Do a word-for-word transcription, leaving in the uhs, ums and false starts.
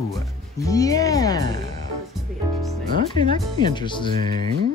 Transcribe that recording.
Yeah. This could be interesting. Okay, that could be interesting.